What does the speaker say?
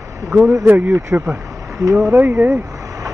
Going out there, YouTuber. You alright, eh?